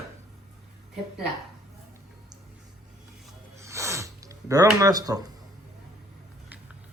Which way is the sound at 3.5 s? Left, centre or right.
Centre.